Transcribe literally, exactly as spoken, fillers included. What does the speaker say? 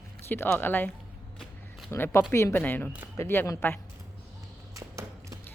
คิดออกอะไร ไอ้ป๊อปปี้มันไปไหนหนูไปเรียกมันไป